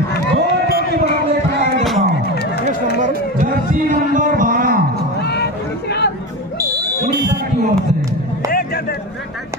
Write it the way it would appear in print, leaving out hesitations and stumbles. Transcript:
दो की बढ़त लेकर आए देवगांव। जर्सी नंबर 12 उड़ीसा की ओर से।